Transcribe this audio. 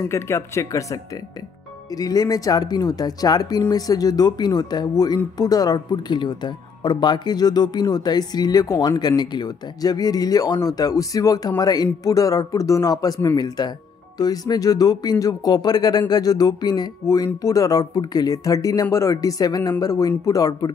करके आप चेक कर सकते हैं। रिले में 4 पिन होता है। 4 पिन में से जो 2 पिन होता है वो इनपुट और आउटपुट के लिए होता है और बाकी जो 2 पिन होता है इस रिले को ऑन करने के लिए होता है। जब ये रिले ऑन होता है उसी वक्त हमारा इनपुट और आउटपुट दोनों आपस में मिलता है। तो इसमें जो 2 पिन, जो कॉपर का रंग का जो 2 पिन है वो इनपुट और आउटपुट के लिए, 30 नंबर और 87 नंबर वो इनपुट आउटपुट।